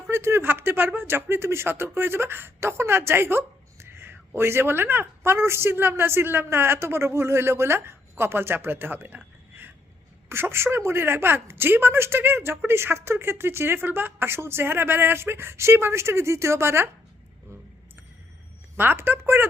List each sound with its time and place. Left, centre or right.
0.1 s a woman's voice: right
18.8 s a woman's voice: right